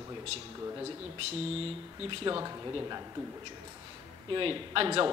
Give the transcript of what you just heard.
会有新歌，但是 EP 的话可能有点难度，我觉得，因为按照我。